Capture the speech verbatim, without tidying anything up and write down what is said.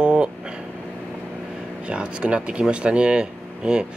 いや、暑くなってきましたね。えー。